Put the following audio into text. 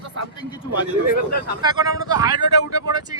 Something কিছু বাজে। এখন আমরা তো হাই রোডে উঠে পড়েছি।